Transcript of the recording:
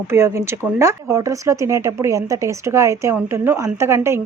ఉపయోగించకుండా హోటల్స్లో తినేటప్పుడు ఎంత టేస్ట్గా అయితే ఉంటుందో అంతకంటే.